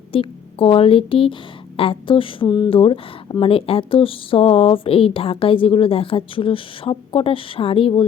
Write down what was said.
Quality এত সুন্দর, মানে এত সফট। এই ঢাকায় যেগুলো দেখাচ্ছিলো সব কটা শাড়ি।